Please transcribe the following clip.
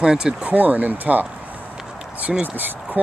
Planted corn in top. As soon as the corn